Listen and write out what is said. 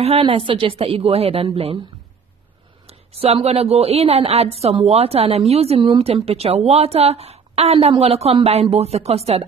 Hand, I suggest that you go ahead and blend. So I'm going to go in and add some water, and I'm using room temperature water, and I'm going to combine both the custard.